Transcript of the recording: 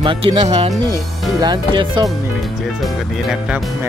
มากินอาหารนี่ที่ร้านเจ๊ส้มนี่เจ๊ส้มคนนี้นะครับแหม